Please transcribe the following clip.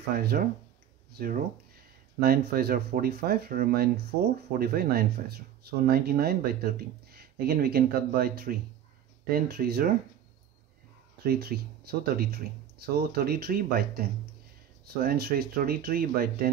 5 0 0, 9 5 0 45, remain 4, 45, 9 5 0. So 99 by 30. Again we can cut by 3. 10 3 0 3 3, so 33. So 33 by 10. So answer is 33 by 10.